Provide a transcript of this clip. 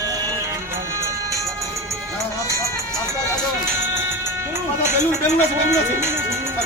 Balloon, balloon আছে, balloon আছে।